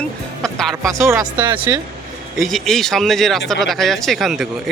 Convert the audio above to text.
বা তার পাশেও রাস্তা আছে। এই যে এই সামনে যে রাস্তাটা দেখা যাচ্ছে এখান থেকেও।